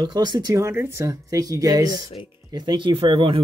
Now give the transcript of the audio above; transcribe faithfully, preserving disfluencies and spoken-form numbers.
Close to two hundred, so thank you guys. Maybe this week. Yeah, thank you for everyone who